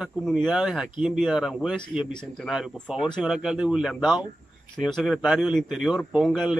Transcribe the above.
Comunidades aquí en Villa de Aranjuez y en Bicentenario. Por favor, señor alcalde William Dao, señor secretario del Interior, pónganle